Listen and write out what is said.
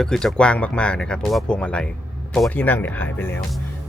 ก็คือจะกว้างมากๆนะครับ เพราะว่าพวงมาลัย เพราะว่าที่นั่งเนี่ยหายไปแล้ว